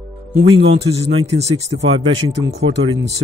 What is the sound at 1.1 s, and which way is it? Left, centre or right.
Speech, right.